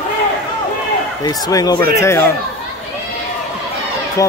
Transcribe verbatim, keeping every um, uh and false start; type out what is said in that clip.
They swing over to Taya. twelve.